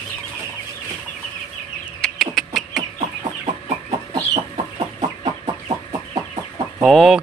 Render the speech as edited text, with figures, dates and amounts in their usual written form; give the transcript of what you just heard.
Oh.